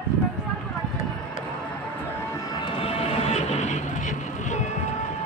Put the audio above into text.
From Sakura.